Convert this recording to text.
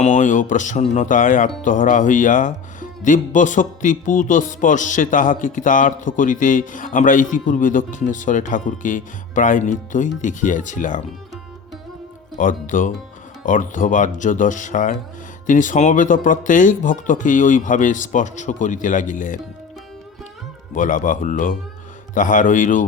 ও প্রসন্নতায় আত্মহারা হইয়া দিব্য শক্তি পূত স্পর্শে তাহাকে কৃতার্থ করিতে আমরা ইতিপূর্বে দক্ষিণেশ্বরে ঠাকুরকে প্রায় নিত্যই দেখিয়াছিলাম। অদ্য অর্ধবাহ্য দশায় তিনি সমবেত প্রত্যেক ভক্তকেই ওইভাবে স্পর্শ করিতে লাগিলেন। বলা বাহুল্য, তাহার ঐরূপ।